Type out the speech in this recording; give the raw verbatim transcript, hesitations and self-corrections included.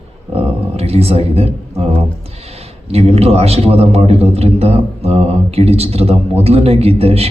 Release ಆಗಿದೆ. ಆ, ನೀವೆಲ್ಲರೂ ಆಶೀರ್ವಾದ ಮಾಡಿರೋದ್ರಿಂದ ಆ, ಕಿಡಿ ಚಿತ್ರದ ಮೊದಲನೇ ಗೀತೆ.